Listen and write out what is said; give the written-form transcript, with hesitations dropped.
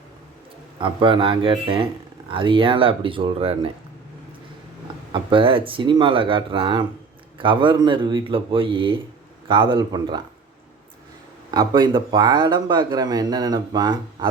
அப்போ நான் கேட்டேன், அது ஏன்ல அப்படி சொல்கிறேன்னு. அப்போ சினிமாவில் காட்டுறான், கவர்னர் வீட்டில் போய் காதல் பண்ணுறான். அப்போ இந்த படம் பார்க்குறவன் என்ன நினைப்பான்?